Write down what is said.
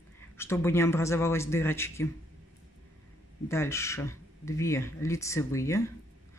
чтобы не образовалось дырочки. Дальше 2 лицевые.